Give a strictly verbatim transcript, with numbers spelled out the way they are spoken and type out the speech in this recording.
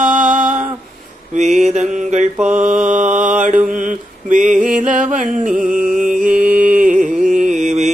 வேதங்கள் பாடும் வேலவன் நீயே.